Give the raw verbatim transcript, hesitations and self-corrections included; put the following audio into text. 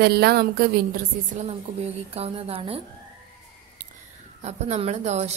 ഇതെല്ലാം നമുക്ക് വിന്റർ സീസണിൽ നമുക്ക് ഉപയോഗിക്കാവുന്നതാണ്. അപ്പോൾ നമ്മൾ ദോശ.